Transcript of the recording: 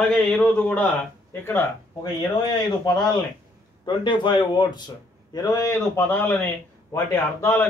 అలాగే ఈరోజు కూడా ఇక్కడ ఒక 25 పదాలని, 25 వర్డ్స్, 25 పదాలని వాటి అర్థాలని.